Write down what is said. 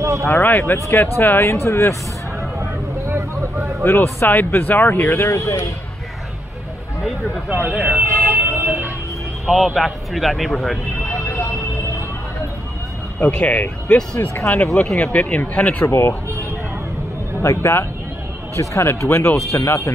All right, let's get into this little side bazaar here. There is a major bazaar there, all back through that neighborhood. Okay, this is kind of looking a bit impenetrable. Like that just kind of dwindles to nothing.